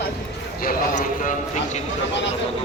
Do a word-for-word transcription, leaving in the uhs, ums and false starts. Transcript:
যে এখন ঐকান্তিক চিন্তা ভাবনা।